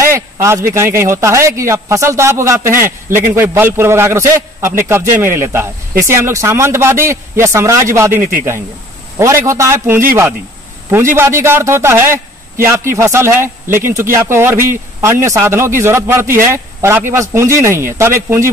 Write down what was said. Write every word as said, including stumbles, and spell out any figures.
है। आज भी कहीं कहीं होता है कि आप फसल तो आप उगाते हैं लेकिन कोई बलपूर्वक आकर उसे अपने कब्जे में ले लेता है। इसे हम लोग सामंतवादी या साम्राज्यवादी नीति कहेंगे। और एक होता है पूंजीवादी। पूंजीवादी का अर्थ होता है कि आपकी फसल है लेकिन चूंकि आपको और भी अन्य साधनों की जरूरत पड़ती है और आपके पास पूंजी नहीं है, तब एक पूंजी।